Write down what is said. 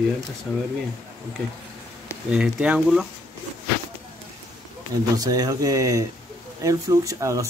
Alcanza a ver bien, ok. Desde este ángulo, entonces dejo que el flux haga.